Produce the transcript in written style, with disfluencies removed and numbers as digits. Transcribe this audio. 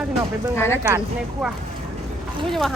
พี่น้องไปเบิ่งบรรยากาศในครัว ไม่จะว่า